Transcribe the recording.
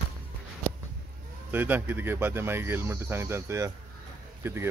चोयता कितें घेवपा तें मागीर घेयलें म्हणटा सांगता. चोया कितें.